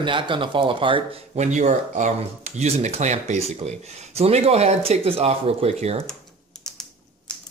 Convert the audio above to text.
Not going to fall apart when you are using the clamp, basically. So let me go ahead and take this off real quick here.